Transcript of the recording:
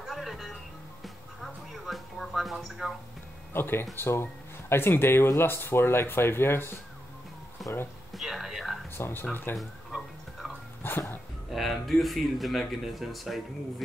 Got it in probably like 4 or 5 months ago. Okay, so I think they will last for like 5 years, correct? Yeah. Something like that. I'm hoping so. Do you feel the magnet inside moving?